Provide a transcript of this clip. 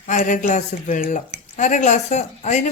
അര ഗ്ലാസ് വെള്ളം, അര ഗ്ലാസ് അതിന്.